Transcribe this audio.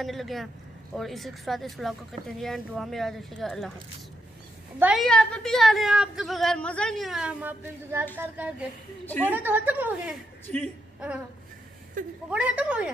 आने लगे हैं और इसी के साथ इस व्लॉग को करते हैं एंड। दुआ में याद रखिएगा। अल्लाह हाफ़िज़। भाई आप अभी आ रहे हैं, आपके बगैर मज़ा नहीं आया, हम आपका इंतजार कर कर के। पकौड़े तो खत्म हो गए हैं। जी। हाँ, पकौड़े खत्म हो गए।